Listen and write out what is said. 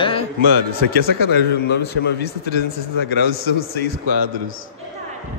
Mano, isso aqui é sacanagem. O nome se chama Vista 360 Graus e são 6 quadros.